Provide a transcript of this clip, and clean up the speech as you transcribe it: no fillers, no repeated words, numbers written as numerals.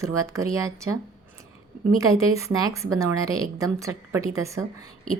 सुरुवात करूया आजच्या. मी काहीतरी स्नॅक्स बनवणार आहे एकदम चटपटीत असं.